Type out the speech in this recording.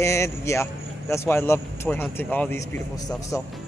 And yeah, that's why I love toy hunting, all these beautiful stuff. So.